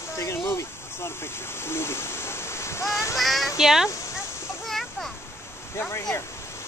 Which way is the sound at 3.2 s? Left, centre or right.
Centre.